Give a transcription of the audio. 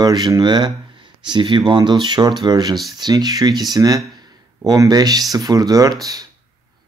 Version ve CF Bundle Short Version String, şu ikisini 15.04.